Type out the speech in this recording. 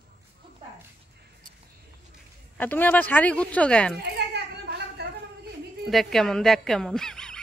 আর তুমি আবার শাড়ি গুচ্ছ কেন? দেখ কেমন, দেখ কেমন।